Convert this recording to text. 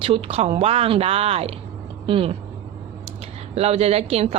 ชุดของว่างได้ เราจะได้กิน